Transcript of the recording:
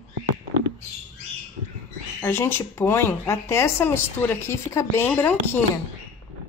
A gente põe até essa mistura aqui fica bem branquinha.